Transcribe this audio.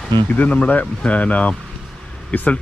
ഇത് നമ്മുടെ ഇസഡ്.